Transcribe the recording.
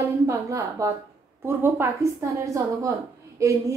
বাংলা বা পূর্ব পাকিস্তানের জনগণ এই।